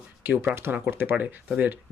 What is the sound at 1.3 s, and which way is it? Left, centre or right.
Speech, right.